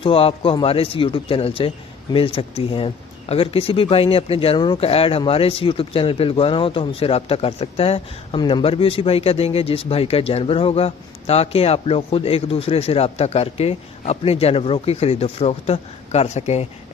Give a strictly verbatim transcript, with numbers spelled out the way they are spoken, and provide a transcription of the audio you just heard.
तो आपको हमारे इस यूट्यूब चैनल से मिल सकती हैं। अगर किसी भी भाई ने अपने जानवरों का ऐड हमारे इस यूट्यूब चैनल पर लगवाना हो तो हमसे राब्ता कर सकता है। हम नंबर भी उसी भाई का देंगे जिस भाई का जानवर होगा, ताकि आप लोग ख़ुद एक दूसरे से राब्ता करके अपने जानवरों की ख़रीद फ़रोख्त कर सकें।